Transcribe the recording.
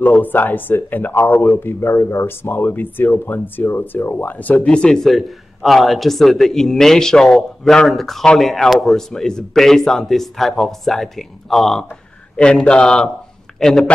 Loci, and R will be very, very small, will be 0.001. So this is just the initial variant calling algorithm is based on this type of setting. And